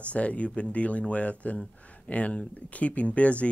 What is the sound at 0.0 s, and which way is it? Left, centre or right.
Speech, left.